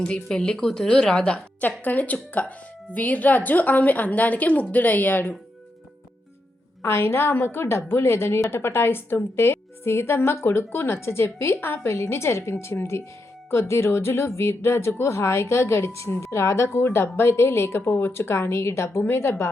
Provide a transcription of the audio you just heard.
పెళ్లి కూతురు రాధ చక్కని చుక్క. వీర్రాజు ఆమె అందానికి ముగ్ధుడయ్యాడు. అయినా ఆమెకు డబ్బు లేదని తటపటాయిస్తుంటే సీతమ్మ కొడుక్కు నచ్చజెప్పి ఆ పెళ్లిని జరిపించింది. కొద్ది రోజులు వీర్రాజుకు హాయిగా గడిచింది. రాధకు డబ్బైతే లేకపోవచ్చు, కానీ డబ్బు మీద.